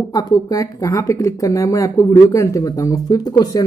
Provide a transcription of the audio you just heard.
आपको कहाँ पे क्लिक करना है मैं आपको वीडियो के अंत में बताऊंगा। Fifth question.